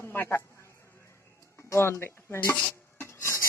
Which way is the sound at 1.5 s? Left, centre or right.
Left.